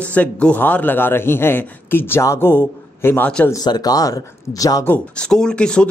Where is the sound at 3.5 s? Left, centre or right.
Left.